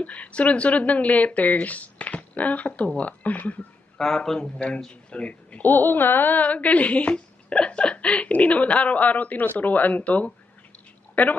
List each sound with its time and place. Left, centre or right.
0.0 s speech: left
4.0 s a man's voice: centre
4.4 s speech: centre
5.7 s speech: left